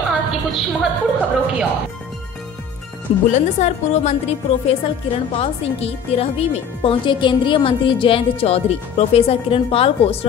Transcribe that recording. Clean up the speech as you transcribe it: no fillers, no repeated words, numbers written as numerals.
आज की कुछ महत्वपूर्ण खबरों की ओर। बुलंदशहर पूर्व मंत्री प्रोफेसर किरणपाल सिंह की 13वीं में पहुंचे केंद्रीय मंत्री जयंत चौधरी। प्रोफेसर किरणपाल को